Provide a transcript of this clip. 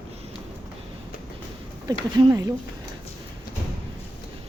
ตึกไปทางไหนลูก